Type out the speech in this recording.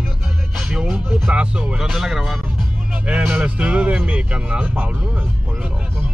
Dio un putazo, güey. ¿Dónde la grabaron? En el estudio de mi canal, Pablo, el Pollo Loco.